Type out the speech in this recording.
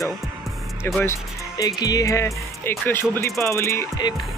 जाओ। देखो एक ये है, एक शुभ दीपावली, एक।